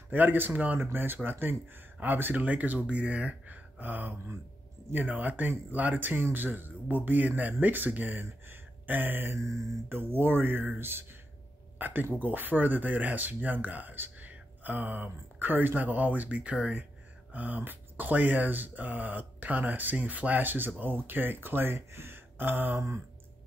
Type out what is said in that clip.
They got to get some guy on the bench, but I think obviously the Lakers will be there. You know, I think a lot of teams will be in that mix again, and the Warriors, I think, will go further. They would have some young guys. Curry's not going to always be Curry. Klay has kind of seen flashes of old Klay.